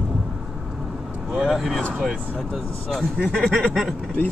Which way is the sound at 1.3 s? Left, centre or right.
Centre.